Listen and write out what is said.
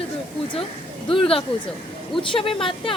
পুজো দুর্গা পুজো। উৎসবে মাততে।